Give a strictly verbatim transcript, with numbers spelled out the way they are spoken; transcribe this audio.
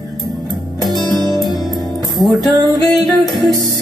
Hvordan vil du huske?